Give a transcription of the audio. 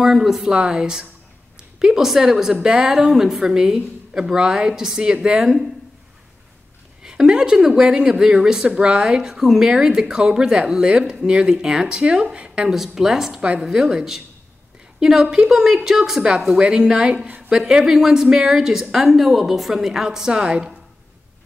With flies. People said it was a bad omen for me, a bride, to see it then. Imagine the wedding of the Orissa bride who married the cobra that lived near the anthill and was blessed by the village. You know, people make jokes about the wedding night, but everyone's marriage is unknowable from the outside.